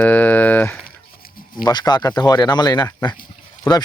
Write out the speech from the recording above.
Важка категорія. На, малий, на, на. Куди?